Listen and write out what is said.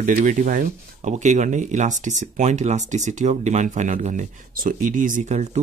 Derivative आयो। अब के गर्ने? Point elasticity of demand find out गर्ने। So ED is equal to